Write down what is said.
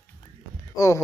ଓହୋ।